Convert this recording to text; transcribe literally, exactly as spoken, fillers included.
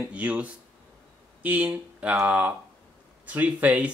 Used in uh, three-phase.